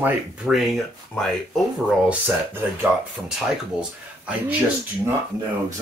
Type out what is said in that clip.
Might bring my overall set that I got from Tykables. I just do not know.